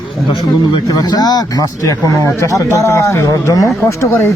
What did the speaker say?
দর্শক বন্ধু দেখতে পাচ্ছেন মাছটি এখনো চেষ্টা চলছে মাছটি ধরার জন্য। কষ্ট করে।